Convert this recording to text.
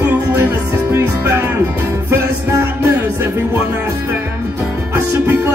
In a six-piece band. First night nerves, everyone I stand. I should be glad.